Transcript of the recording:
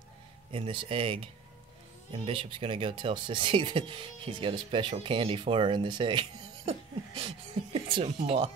in this egg. And Bishop's going to go tell Sissy that he's got a special candy for her in this egg. It's a moth.